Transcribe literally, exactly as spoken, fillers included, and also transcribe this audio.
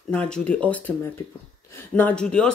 Na Judy Austin, my people. Na Judy Austin.